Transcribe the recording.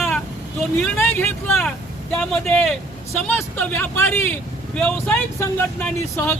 जो निर्णय घेतला त्यामध्ये समस्त व्यापारी व्यावसायिक संघटनांनी.